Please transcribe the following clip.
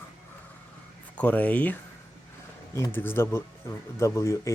В Кореї. Індекс.